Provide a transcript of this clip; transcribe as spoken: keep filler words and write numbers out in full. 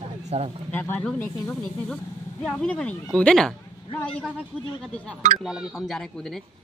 Sir रुक नहीं रुक नहीं रुक, ये अभी नहीं बनाई। कूदे ना। ना, एक बार कूदे का दूसरा। फिलहाल अभी हम जा रहे हैं कूदने।